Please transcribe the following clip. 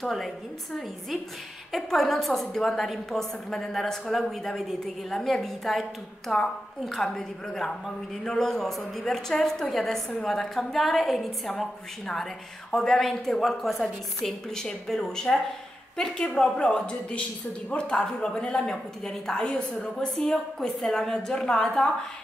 Leggings easy. E poi non so se devo andare in posta prima di andare a scuola guida. Vedete che la mia vita è tutta un cambio di programma, quindi non lo so, so di per certo che adesso mi vado a cambiare e iniziamo a cucinare. Ovviamente qualcosa di semplice e veloce, perché proprio oggi ho deciso di portarvi proprio nella mia quotidianità. Io sono così, questa è la mia giornata.